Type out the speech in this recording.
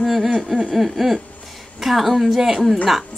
Kha um je um na.